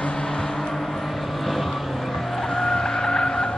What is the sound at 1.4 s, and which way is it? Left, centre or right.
Vehicle, centre.